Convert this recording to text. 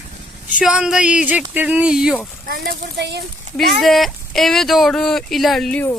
Şu anda yiyeceklerini yiyor. Ben de buradayım. Biz de eve doğru ilerliyoruz.